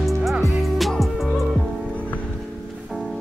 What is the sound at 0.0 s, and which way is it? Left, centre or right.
Music, centre.